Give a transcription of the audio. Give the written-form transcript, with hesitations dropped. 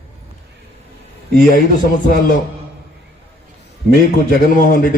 ఈ 5 సంవత్సరాల్లో మీకు జగన్మోహన్ రెడ్డి.